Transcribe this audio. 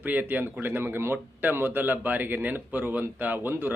ಪ್ರಿಯತೆ ಅಂದ ಕೂಡಲೇ ನಮಗೆ ಮೊಟ್ಟ ಮೊದಲ ಬಾರಿಗೆ ನೆನಪು ಬರುವಂಥ ಒಂದು.